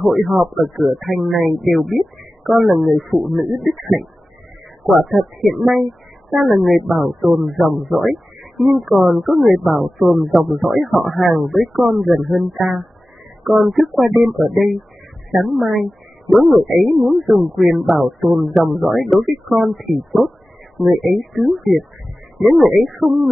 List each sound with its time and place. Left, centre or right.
0.0 s speech: centre